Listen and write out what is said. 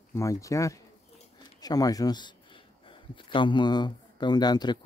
Maghiari și am ajuns cam pe unde am trecut.